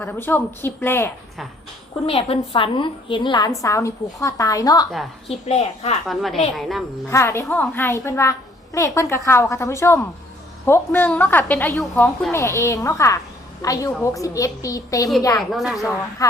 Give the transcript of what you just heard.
ท่านผู้ชมคลิปแรก ค่ะ คุณแม่เพิ่นฝันเห็นหลานสาวนี่ผูกคอตายเนาะ จ้ะ คลิปแรกค่ะ ฝันว่าได้หายน้ำนะ ค่ะได้ห้องไห้เพิ่นว่าเลขเพิ่นกับเขาค่ะท่านผู้ชม61เนาะค่ะ เป็นอายุของคุณแม่เองเนาะค่ะ อายุ 61 ปีเต็มอย่าง คลิปแรกเนาะนางเนาะ 62ค่ะ